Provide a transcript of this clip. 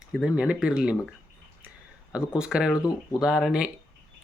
ಇದನ್ನು ನೆನಪಿರಲಿ ನಿಮಗೆ. ಅದಕ್ಕೋಸ್ಕರ ಹೇಳೋದು ಉದಾಹರಣೆ.